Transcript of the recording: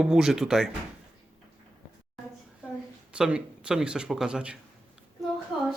Burzy tutaj. Co mi chcesz pokazać? No chodź.